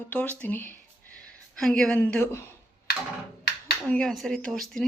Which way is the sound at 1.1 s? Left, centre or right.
Centre.